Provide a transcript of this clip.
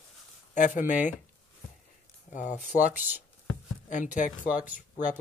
FMA, Flux, MTech Flux.